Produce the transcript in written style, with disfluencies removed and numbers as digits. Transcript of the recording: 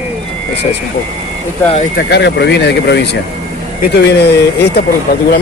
Eso es un poco. ¿Esta carga proviene de qué provincia? Esto viene de esta particularmente.